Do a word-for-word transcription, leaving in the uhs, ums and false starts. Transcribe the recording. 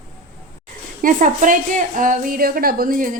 ഞാൻ separate video ഒക്കെ ഡബൊന്നും ചെയ്യുന്നില്ല.